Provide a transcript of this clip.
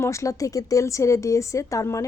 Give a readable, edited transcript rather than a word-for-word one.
মশলা থেকে তেল ছেড়ে দিয়েছে, তার মানে।